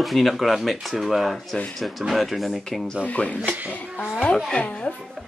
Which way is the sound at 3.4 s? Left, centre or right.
Right.